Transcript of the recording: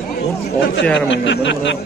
6,5 ekan. Buni.